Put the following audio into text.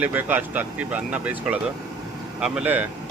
ಬೇಕೋ ಅಷ್ಟು ಅಕ್ಕಿ ಅನ್ನ ಬೇಯಿಸ್ಕೊಳ್ಳೋದು. ಆಮೇಲೆ.